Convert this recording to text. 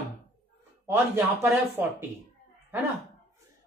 और यहां पर है 40, है ना।